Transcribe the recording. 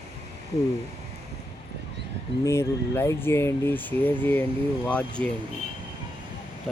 మీరు లైక్ చేయండి, షేర్ చేయండి, వాచ్ చేయండి.